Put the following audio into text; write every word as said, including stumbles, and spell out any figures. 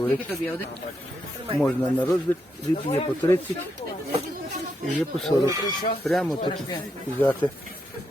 Можна на розбір, є по тридцять і є по сорок. Прямо тут взяти.